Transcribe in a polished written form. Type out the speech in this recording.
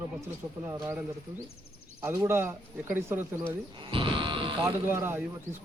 బస్సుల చొప్పున రావడం జరుగుతుంది. అది కూడా ఎక్కడ ఇస్తారో తెలియదు. ఈ కార్డు ద్వారా తీసుకు.